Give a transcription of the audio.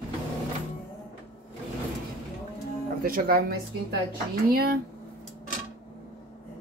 Deixa eu dar uma esquentadinha.